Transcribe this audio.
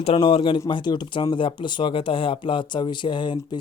मित्रांनो, ऑर्गॅनिक माहिती यूट्यूब चॅनलमध्ये आपलं स्वागत आहे. आपला आजचा विषय आहे NP.